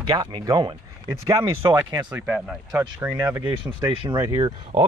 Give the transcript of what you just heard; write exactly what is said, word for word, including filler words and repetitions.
Got me going. It's got me so I can't sleep at night. Touchscreen navigation station right here. All